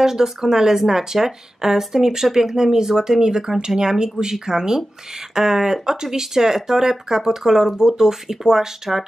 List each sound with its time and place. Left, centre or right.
0.0 s speech: centre